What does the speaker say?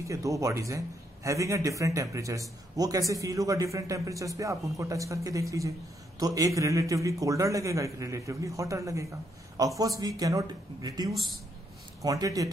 ठीक है, दो बॉडीज हैं having a different temperatures, वो कैसे फील होगा डिफरेंट टेम्परेचर्स पे, आप उनको टच करके देख लीजिए, तो एक रिलेटिवली कोल्डर लगेगा, एक रिलेटिवली हॉटर लगेगा। Of course we cannot reduce quantitative.